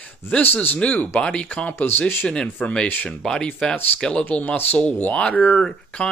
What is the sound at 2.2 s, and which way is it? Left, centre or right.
Speech, centre.